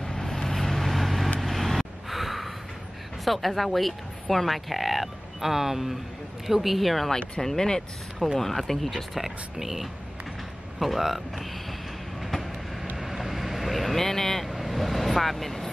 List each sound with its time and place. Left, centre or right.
0.0 s vehicle: centre
3.3 s speech: centre
7.4 s speech: centre
8.9 s speech: centre
12.9 s vehicle: centre
14.0 s speech: centre
14.5 s speech: centre